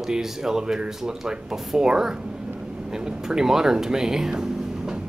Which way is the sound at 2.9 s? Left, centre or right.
Centre.